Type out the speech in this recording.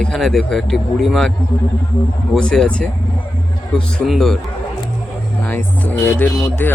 এখানে দেখো একটি বুড়িমা বসে আছে, খুব সুন্দর, নাইস। এদের মধ্যে।